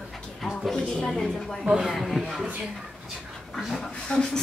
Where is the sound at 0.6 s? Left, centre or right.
Centre.